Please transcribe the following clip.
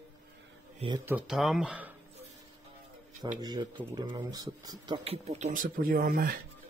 Je to tam. Takže to budeme muset taky potom se podíváme.